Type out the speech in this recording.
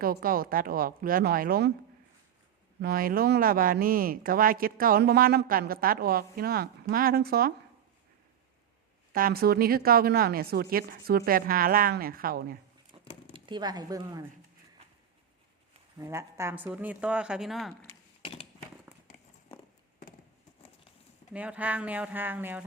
99ตัดออกเหลือหน่อยลง หน่อยลงละบาดนี้ก็ว่า79มันบ่มานำกันก็ตัดออกพี่น้องมาทั้งสอง ตามสูตรนี้คือเก่าพี่น้องเนี่ยสูตร7สูตร8หาล่างเนี่ยเข่าเนี่ย ที่ว่าให้เบิ่งมาน่ะ นี่ละตามสูตรนี้ต่อค่ะพี่น้อง แนวทางแนวทางแนว